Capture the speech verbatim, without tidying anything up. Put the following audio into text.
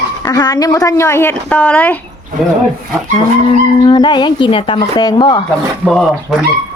อาหารยังบ่ทันย่อยเฮ็ดต่อเลย อ่าได้ยังกินเนี่ยตำบักแตงบ่ บ่เพิ่น.